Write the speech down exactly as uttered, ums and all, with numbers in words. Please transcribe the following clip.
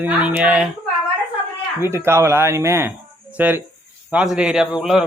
நீங்கள் வீட்டுக்கு காவலா இனிமே? சரி, வாசல் ஏரியா போய் உள்ள.